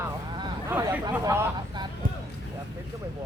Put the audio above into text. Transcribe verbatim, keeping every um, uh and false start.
อ้าวอยากเป็นก็บอก อยากเป็นก็ไม่บอก